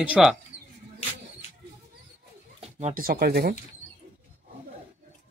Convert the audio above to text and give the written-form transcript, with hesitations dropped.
ছোঁয়া নটটি সকালে দেখুন।